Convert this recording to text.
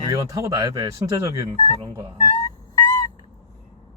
이건 타고 나야 돼. 신체적인 그런 거야.